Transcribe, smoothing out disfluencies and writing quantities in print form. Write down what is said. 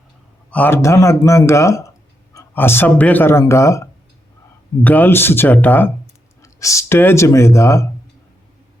అర్ధనగ్నంగా, అసభ్యకరంగా గర్ల్స్ చేత స్టేజ్ మీద.